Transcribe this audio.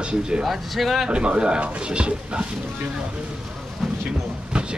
收者。来1000个。啊，你嘛欲来哦，谢谢。来。 1500。